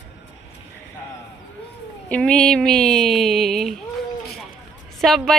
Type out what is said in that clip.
মিমি সবাই।